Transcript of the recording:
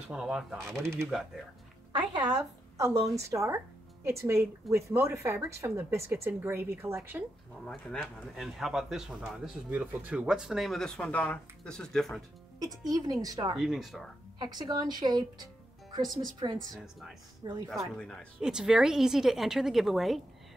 This one a lot, Donna. What have you got there? I have a Lone Star. It's made with Moda fabrics from the Biscuits and Gravy collection. Well, I'm liking that one. And how about this one, Donna? This is beautiful too. What's the name of this one, Donna? This is different. It's Evening Star. Evening Star. Hexagon shaped Christmas prints. That's nice. That's Really fun. really nice. It's very easy to enter the giveaway.